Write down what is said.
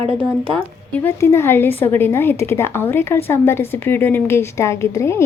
ಮಾಡೋದು ಅಂತ. ಇವತ್ತಿನ ಹಳ್ಳಿ ಸೊಗಡಿನ ಹಿತಕಿದ ಅವರೆಕಾಳು ಸಾಂಬಾರ್ ರೆಸಿಪಿ ವಿಡಿಯೋ ನಿಮಗೆ ಇಷ್ಟ ಆಗಿದ್ರೆ.